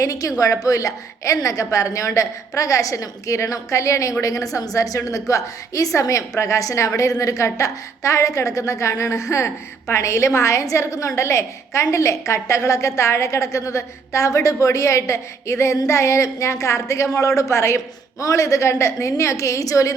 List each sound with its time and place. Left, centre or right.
0.0 s a woman's voice: left